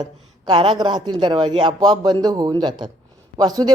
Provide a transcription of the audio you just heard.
कारागृहातील दरवाजे आपोआप बंद होऊन जातात. वासुदेव.